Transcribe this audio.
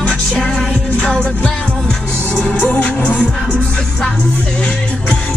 Change for the glamorous. Ooh, flossy, flossy.